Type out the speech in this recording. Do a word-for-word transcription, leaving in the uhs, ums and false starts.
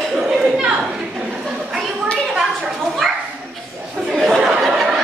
No. Are you worried about your homework?